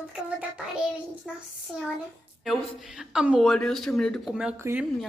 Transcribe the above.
Porque eu vou dar para ele, gente. Nossa Senhora. Meus amores, terminei de comer aqui. Minha